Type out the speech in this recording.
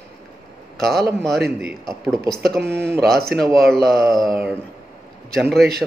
కాలం మారింది. అప్పుడు పుస్తకం రాసిన వాళ్ళ జనరేషన్.